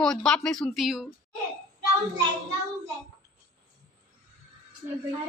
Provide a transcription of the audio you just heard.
बहुत बात नहीं सुनती हूँ। Brown black, brown black.